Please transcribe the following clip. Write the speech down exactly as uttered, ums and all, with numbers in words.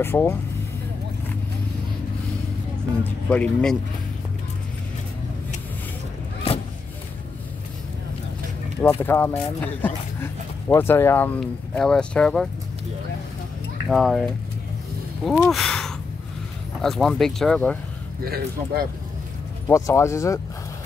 Four. It's bloody mint. Love the car, man. What's a um L S turbo? Yeah. Oh yeah. Oof. That's one big turbo. Yeah, it's not bad. What size is it?